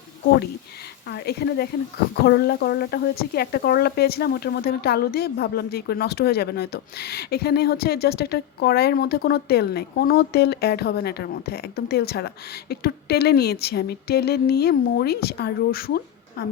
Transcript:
করি। আর এখানে দেখেন করলাটা হয়েছে কি, একটা করলা পেয়েছিলাম, ওটার মধ্যে আমি একটু আলু দিয়ে ভাবলাম যে এই করে নষ্ট হয়ে যাবে নয়তো। এখানে হচ্ছে জাস্ট একটা কড়াইয়ের মধ্যে কোনো তেল নেই, কোনো তেল অ্যাড হবে না এটার মধ্যে, একদম তেল ছাড়া। একটু টেলে নিয়েছি আমি, টেলে নিয়ে মরিচ আর রসুন আমি।